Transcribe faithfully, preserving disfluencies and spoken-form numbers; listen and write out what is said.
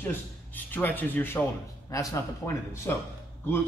Just stretches your shoulders. That's not the point of this. So glute.